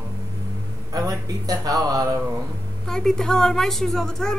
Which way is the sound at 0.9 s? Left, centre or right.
Right.